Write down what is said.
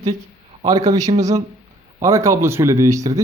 Arkadaşımızın ara kablosuyla değiştirdik.